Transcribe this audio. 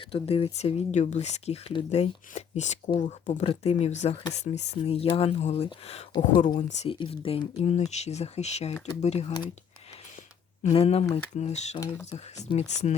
Хто дивиться відео, близьких людей, військових, побратимів, захист міцний, янголи, охоронці і вдень, і вночі захищають, оберігають. Не на мить не лишають, захист міцний.